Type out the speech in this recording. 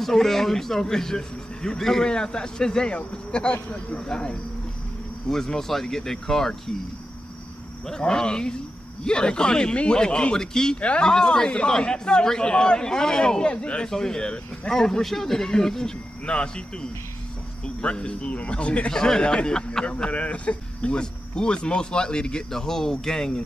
Soda on himself and shit. You did. I ran outside Shazam. I was fucking dying. Who is most likely to get their car key? What? Car keys? Yeah, the car key. With the key. Yeah. You just scrape the car. Scrape the car. Oh, Rochelle did it, didn't she? Nah, she threw some food, breakfast food on my shit. Oh, yeah, I did. Who is most likely to get the whole gang in